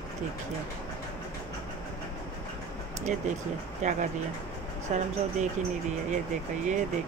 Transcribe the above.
देखिए, ये देखिए क्या कर रही है, शर्म से वो देख ही नहीं रही है। ये देखो, ये देखिए।